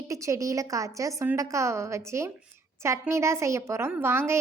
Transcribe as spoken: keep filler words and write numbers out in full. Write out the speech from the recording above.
வீட்டு செடியில் காய்ச்ச சுண்டக்காவை வச்சு சட்னி தான் செய்ய போகிறோம். வாங்க.